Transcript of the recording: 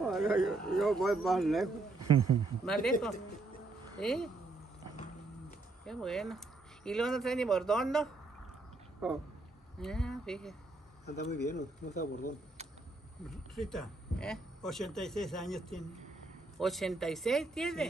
Yo voy más lejos. Más lejos. Sí. Qué bueno. Y luego no trae ni bordón, ¿no? Oh. Ah, fíjese. Anda muy bien, no está bordón. Rita, ¿Eh? 86 años tiene. 86 tiene.